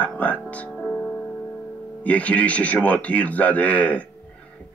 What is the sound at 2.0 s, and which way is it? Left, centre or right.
Speech, centre.